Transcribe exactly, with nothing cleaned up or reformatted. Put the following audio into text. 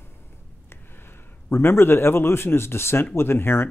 Remember that evolution is descent with inherent